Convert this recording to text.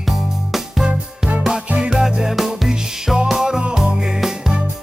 পাখিরা যেন বিশ্বরঙে।